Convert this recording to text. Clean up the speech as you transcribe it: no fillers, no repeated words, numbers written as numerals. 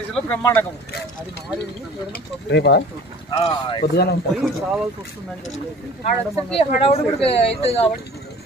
బ్రహ్మాండంగా రేపా? ఆడొచ్చరికి హడావుడి కూడా అవుతుంది కాబట్టి.